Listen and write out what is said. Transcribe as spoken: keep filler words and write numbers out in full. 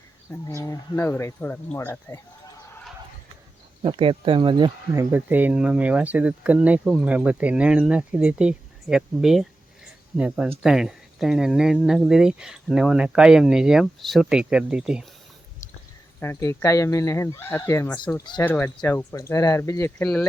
અને નવરાય થોડાક મોડા થાય. તો કે તમે જો બધી મમ્મી વાસી દૂધ કરી નાખ્યું, મેં બધી નેણ નાખી દીધી, એક બે ને પણ ત્રણ, ત્રણે નેણ નાખી દીધી અને ઓને કાયમની જેમ છૂટી કરી દીધી, કારણ કે કાયમ એને હે ને અત્યારમાં છૂટ ચરવા જ જવું પડે. ઘરે બીજે ખેલે.